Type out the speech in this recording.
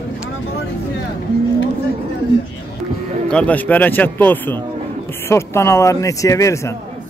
Qardaş, bərəkətli olsun. Bu sort danaları neçəyə verirsən?